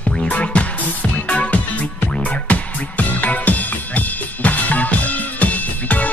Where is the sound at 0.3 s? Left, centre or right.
Left.